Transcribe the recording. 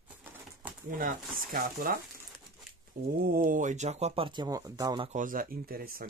Una scatola. Oh, e già qua partiamo da una cosa interessante.